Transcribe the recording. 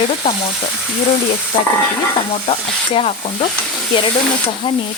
2 tomato, ಈರುಳ್ಳಿ ಎಷ್ಟು ಹಾಕಿರ್ತೀವಿ ಟೊಮೊಟೊ ಅಷ್ಟೇ ಹಾಕ್ಕೊಂಡು ಎರಡನ್ನೂ ಸಹ.